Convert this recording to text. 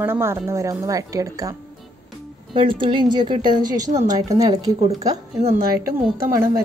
മണം മാറുന്ന വരെ ഒന്ന് വഴറ്റിയെടുക്കാം. വെളുത്തുള്ളി ഇഞ്ചിയൊക്കെ ഇട്ടതിന് ശേഷം നന്നായിട്ടൊന്ന് ഇളക്കി കൊടുക്കുക. ഇത് നന്നായിട്ട് മൂത്ത മണം വരെ.